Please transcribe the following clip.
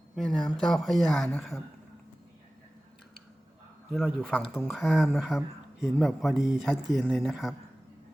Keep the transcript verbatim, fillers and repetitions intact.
แม่น้ำเจ้าพระยานะครับ นี่เราอยู่ฝั่งตรงข้ามนะครับ เห็นแบบพอดีชัดเจนเลยนะครับ